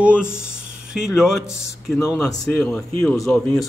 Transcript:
Os filhotes que não nasceram aqui, os ovinhos.